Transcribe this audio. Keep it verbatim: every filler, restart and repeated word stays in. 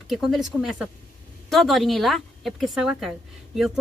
Porque quando eles começam toda horinha ir lá, é porque saiu a carga. E eu tô